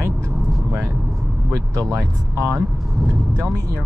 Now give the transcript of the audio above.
With the lights on. Tell me in your